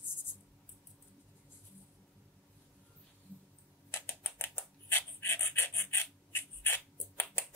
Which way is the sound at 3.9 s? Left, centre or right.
Left.